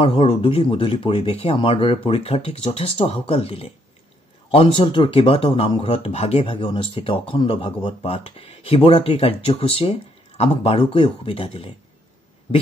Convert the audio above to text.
সমাৰোহৰ উদুলি মুদুলি পৰিৱেশে আমাৰ দৰে পৰীক্ষাৰ্থীক যথেষ্ট আহুকাল দিলে। অঞ্চলটোৰ কেইবাটাও নামঘৰত ভাগে ভাগে অনুষ্ঠিত অখণ্ড ভাগৱত পাঠ, শিৱৰাত্ৰিৰ কাৰ্যসূচীয়ে আমাক বাৰুকৈয়ে অসুবিধা দিলে।